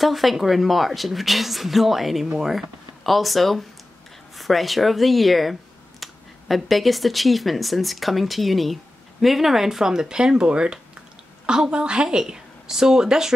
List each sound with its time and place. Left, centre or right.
0.0 s a woman's voice: centre
3.0 s a woman's voice: centre; by 12.2 s right
12.2 s speech: centre